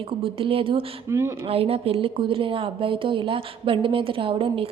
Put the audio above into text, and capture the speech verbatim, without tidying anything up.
నీకు బుద్ధి లేదు. అయినా పెళ్ళి కుదిరిన అబ్బాయితో ఇలా బండి మీద రావడం నీకు.